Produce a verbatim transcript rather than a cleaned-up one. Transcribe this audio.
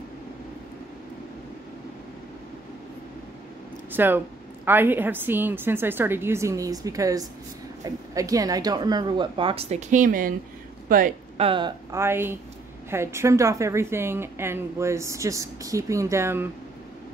So I have seen since I started using these, because again, I don't remember what box they came in, but uh, I had trimmed off everything and was just keeping them.